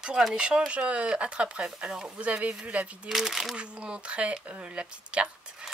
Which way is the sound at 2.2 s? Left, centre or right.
Right.